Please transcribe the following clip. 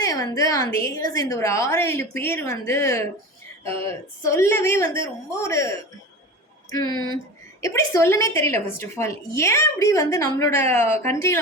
வந்து அந்த ஏரியாவில் சேர்ந்த ஒரு 6, 7 பேர் வந்து சொல்லவே வந்து ரொம்ப ஒரு எப்படி சொல்லனே தெரியல. First of all ஏன் அப்படி வந்து நம்மளோட கண்ட்ரியில்.